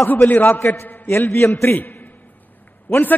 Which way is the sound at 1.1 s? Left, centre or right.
Left.